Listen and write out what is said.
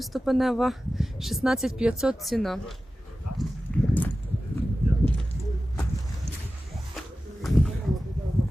Ступенева, 16 500 ціна.